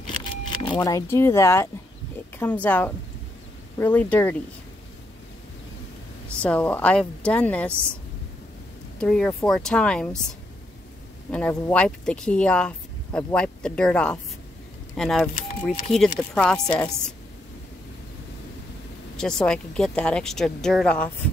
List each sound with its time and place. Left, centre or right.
0.2 s a sound: centre
0.7 s speech: centre
6.4 s speech: centre
9.0 s speech: centre
11.5 s speech: centre
19.1 s speech: centre